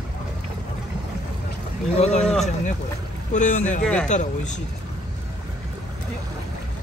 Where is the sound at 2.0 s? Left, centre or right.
Centre.